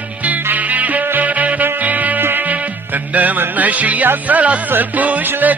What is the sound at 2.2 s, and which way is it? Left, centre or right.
Music, right.